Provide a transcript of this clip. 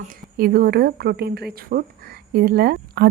இது ஒரு protein rich food. இதில்.